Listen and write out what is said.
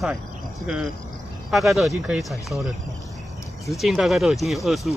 菜啊，这个大概都已经可以采收了，直径大概都已经有25。